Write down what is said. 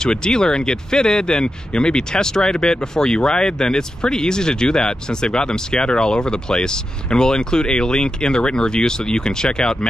To a dealer and get fitted and maybe test ride a bit before you ride, then it's pretty easy to do that since they've got them scattered all over the place. And we'll include a link in the written review so that you can check out.